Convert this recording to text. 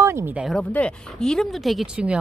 입니다. 여러분들 이름도 되게 중요하고.